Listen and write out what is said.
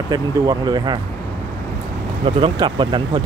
เต็มดวงเลยฮะ เราจะต้องกลับวันนั้นพอดี